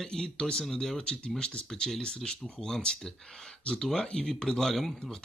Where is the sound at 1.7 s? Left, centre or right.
Centre.